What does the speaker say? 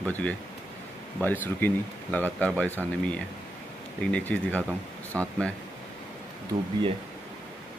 बज गए, बारिश रुकी नहीं, लगातार बारिश आने में ही है। लेकिन एक चीज़ दिखाता हूँ, साथ में धूप भी है।